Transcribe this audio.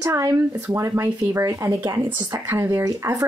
Time. It's one of my favorite. And again, it's just that kind of very effortless.